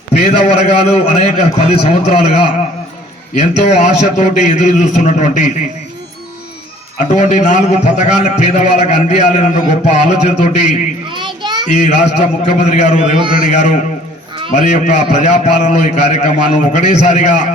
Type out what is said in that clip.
పేద వర్గాలు అనేక 10 సంవత్సరాలుగా ఎంతో ఆశతోటి ఎదురు చూస్తున్నటువంటి అటువంటి 4 పథకాలను పేదవాళ్ళకు అందియాలన్న గొప్ప ఆలోచనతోటి ఈ రాష్ట్ర ముఖ్యమంత్రి గారు రేవంత్ రెడ్డి గారు మరి యొక్క ప్రజాపాలనలో ఈ కార్యక్రమాన్ని ఒకటేసారిగా.